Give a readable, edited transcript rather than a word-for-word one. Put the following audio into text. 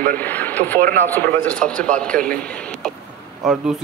तो फ़ौरन आप सुपरवाइज़र साहब से बात कर लें। और दूसरी।